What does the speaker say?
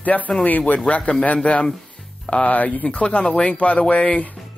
Definitely would recommend them. You can click on the link, by the way.